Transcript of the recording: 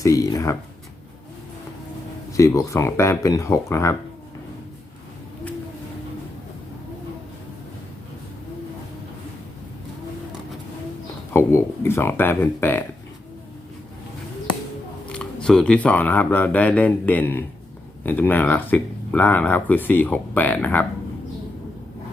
4นะครับ4บวก2แต้มเป็น6นะครับ6บวกอีก2แต้มเป็น8สูตรที่2นะครับ เราได้เล่นเด่น ในตำแหน่งหลัก10ล่างนะครับ คือ4 6 8นะครับ